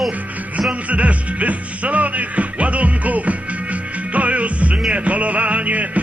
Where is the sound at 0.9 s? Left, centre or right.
Right.